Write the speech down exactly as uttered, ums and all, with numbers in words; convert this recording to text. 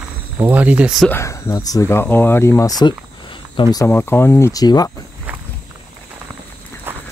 終わりです。夏が終わります。神様、こんにちは。